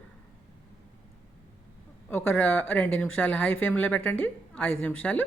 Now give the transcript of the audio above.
ఒక 2 నిమిషాలు హై ఫ్లేమ్లో పెట్టండి, 5 నిమిషాలు.